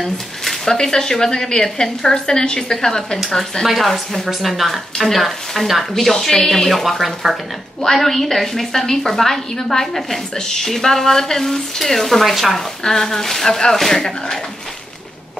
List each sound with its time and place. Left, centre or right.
0.0 s a sound: centre
0.7 s a woman's voice: centre
3.6 s a woman's voice: centre